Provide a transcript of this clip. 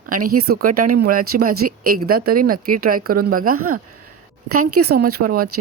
आणि ही सुकट आणि मुळाची भाजी एकदा तरी नक्की ट्राय करून बघा हां. Thank you so much for watching.